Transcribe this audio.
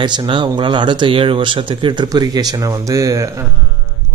ஆயிடுச்சுன்னா உங்களால் அடுத்த 7 வருஷத்துக்கு ட்ரிப் இரிகேஷனை வந்து.